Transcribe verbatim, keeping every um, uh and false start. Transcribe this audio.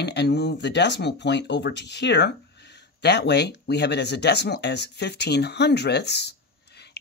And move the decimal point over to here. That way, we have it as a decimal as fifteen hundredths.